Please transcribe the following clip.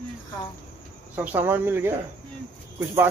हाँ। सब सामान मिल गया? कुछ बात।